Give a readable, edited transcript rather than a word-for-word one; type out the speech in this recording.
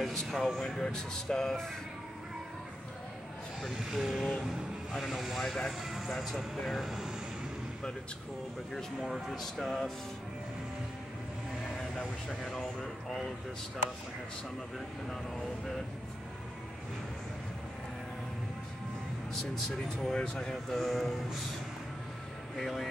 This is Carl Windrix' stuff. It's pretty cool. I don't know why that's up there, but it's cool. But here's more of his stuff. And I wish I had all of this stuff. I have some of it, but not all of it. And Sin City Toys, I have those. Alien.